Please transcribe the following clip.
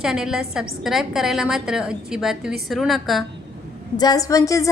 चॅनेलला सबस्क्राईब करायला मात्र अजिबात विसरू नका. जास्वंदचे.